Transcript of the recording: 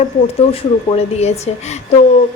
পড়তেও শুরু করে দিয়েছে। তো।